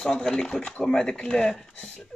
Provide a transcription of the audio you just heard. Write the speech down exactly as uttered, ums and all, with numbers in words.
Cendre اللي قلت لكم هذاك.